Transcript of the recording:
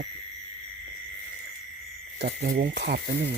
กัดยังวงขาดไปหนึ่ง